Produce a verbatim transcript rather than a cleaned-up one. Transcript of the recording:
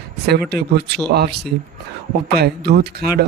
છેવટે ગુસ્સો આવશે. ઉપાય: દૂધ, ખાંડ.